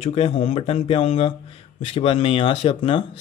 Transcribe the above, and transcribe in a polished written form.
चुका है, home button पे आऊँगा। उसके बाद मैं यहाँ से अपना